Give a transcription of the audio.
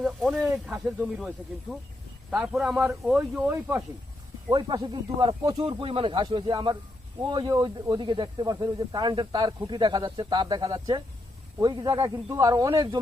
অনেক ঘাসের জমি রয়েছে কিন্তু। তারপরে আমার ওই যে ওই পাশে কিন্তু আর প্রচুর পরিমাণে ঘাস রয়েছে। আমার ওই যে ওইদিকে দেখতে পাচ্ছেন, ওই যে কারেন্টের তার খুঁটি দেখা যাচ্ছে, তার দেখা যাচ্ছে, ওই জায়গায় কিন্তু আর অনেক জমি।